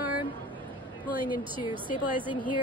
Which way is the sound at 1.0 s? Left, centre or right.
Centre.